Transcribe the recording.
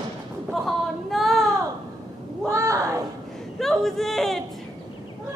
Oh no! Why? That was it!